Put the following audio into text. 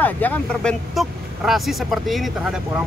Jangan berbentuk rasis seperti ini terhadap orang.